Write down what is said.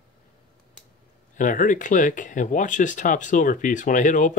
And I heard it click, and watch this top silver piece. When I hit open,